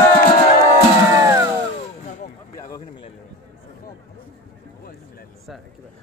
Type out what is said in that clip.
আগৰখিনি মিলাই।